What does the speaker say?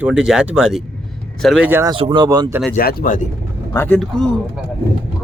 జాతి మాది. సర్వే జన సుగుణోభవంత్ అనే జాతి మాది. మాకెందుకు?